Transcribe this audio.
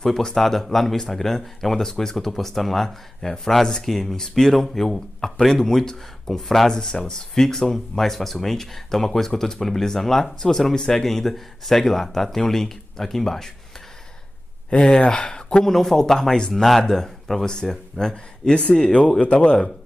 Foi postada lá no meu Instagram, é uma das coisas que eu estou postando lá, frases que me inspiram, eu aprendo muito com frases, elas fixam mais facilmente, então é uma coisa que eu estou disponibilizando lá. Se você não me segue ainda, segue lá, tá? Tem um link aqui embaixo. Como não faltar mais nada para você, né? Eu tava